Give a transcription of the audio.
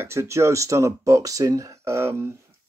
Back to Joe Stunner Boxing.